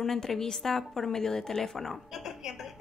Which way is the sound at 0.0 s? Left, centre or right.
Centre.